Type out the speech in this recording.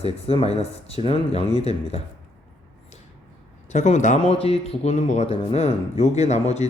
X 마이너스 7은 0이 됩니다. 자, 그러면 나머지 두 근은 뭐가 되면은 요게 나머지.